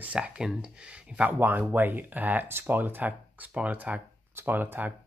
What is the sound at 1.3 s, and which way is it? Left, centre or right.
Speech, right.